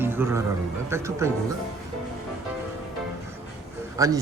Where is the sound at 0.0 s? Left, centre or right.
Centre.